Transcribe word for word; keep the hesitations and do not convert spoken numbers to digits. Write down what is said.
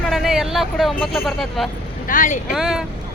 ಮಾಡೋಣ, ಎಲ್ಲ ಕೂಡ ಒಮ್ಮಕ್ಳ ಬರ್ತೈತ್ವ. ಗಾಳಿ. ಹಾಂ.